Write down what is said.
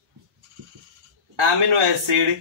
Amino acid.